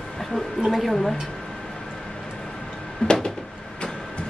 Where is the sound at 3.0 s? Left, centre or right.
Left.